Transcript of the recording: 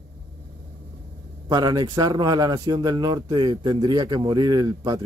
Para anexarnos a la Nación del Norte tendría que morir el patriota.